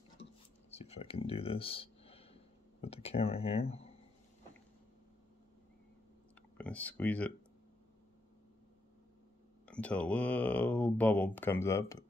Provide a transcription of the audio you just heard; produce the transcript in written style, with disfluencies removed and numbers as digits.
Let's see if I can do this with the camera here. I'm going to squeeze it until a little bubble comes up.